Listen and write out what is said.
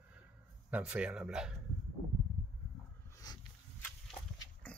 Nem fejelem le.